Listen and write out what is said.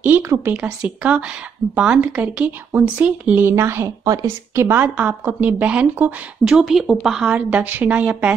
1 रुपये का सिक्का बांध करके उनसे लेना है। और इसके बाद आपको अपनी बहन को जो भी उपहार, दक्षिणा या पैसा।